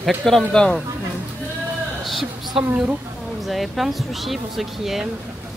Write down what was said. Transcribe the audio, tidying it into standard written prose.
100g당 13유로? Vous avez plein de sushis pour ceux qui aiment.